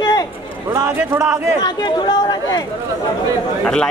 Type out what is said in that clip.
थोड़ा आगे, थोड़ा आगे, आगे, थोड़ा और आगे। अरे।